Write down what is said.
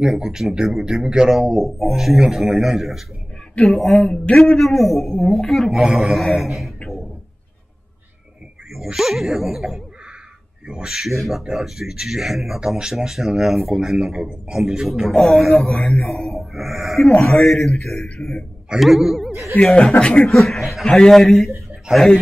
ね、こっちのデブキャラを、新日本ってそんないないんじゃないですか。でも、デブでも動けるからね、本吉江は、吉江だって一時変な頭してましたよね。この辺なんか半分剃ったり。ああ、なんか変な。今流行りみたいですね。ハイレグ？いや、流行り。流行り。